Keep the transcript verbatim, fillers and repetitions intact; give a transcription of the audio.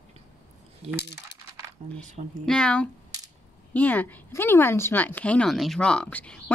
Yeah, on this one here. Now, yeah, if anyone's like keen on these rocks,